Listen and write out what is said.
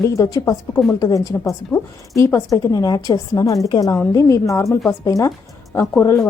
ఇది వచ్చి పసుపు కొమ్ములతో దంచిన పసుపు. ఈ పసుపు అయితే నేను యాడ్ చేస్తున్నాను, అందుకే అలా ఉంది. మీరు నార్మల్ పసుపు అయినా కూరలో.